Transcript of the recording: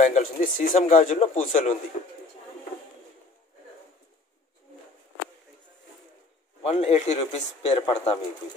Bangles ఉంది. Sesame గాజుల్లో పూసలు ఉంది. 180 రూపీస్ పేరు పడతా మీకు.